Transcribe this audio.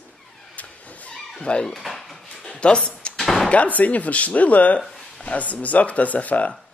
ווייל דאס גאנצע ענין פון שלילה, אז מ'זאגט אז אויף א.